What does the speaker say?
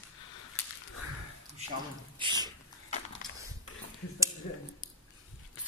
Usciamo.